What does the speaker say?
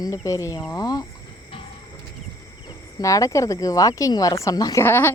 ரெண்டு பேரையும் நடக்கிறதுக்கு வாக்கிங் வர சொன்னாக்கா.